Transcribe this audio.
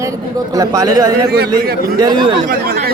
അല്ല, പലരും അതിനെ കൊല്ലി ഇന്റർവ്യൂ അല്ലേ?